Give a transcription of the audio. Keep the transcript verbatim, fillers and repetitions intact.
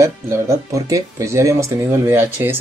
La verdad, porque pues ya habíamos tenido el V H S.